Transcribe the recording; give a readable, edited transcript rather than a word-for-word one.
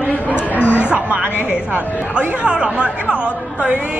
20萬嘅其實，我已經喺度諗啦，因為我對。